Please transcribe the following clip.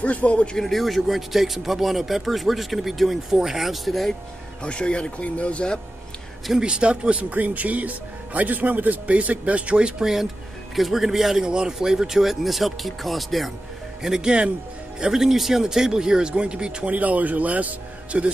First of all, what you're going to do is you're going to take some poblano peppers. We're just going to be doing 4 halves today. I'll show you how to clean those up. It's going to be stuffed with some cream cheese. I just went with this basic Best Choice brand because we're going to be adding a lot of flavor to it, and this helped keep costs down. And again, everything you see on the table here is going to be $20 or less. So this